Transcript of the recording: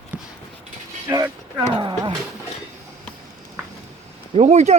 요거 있잖아.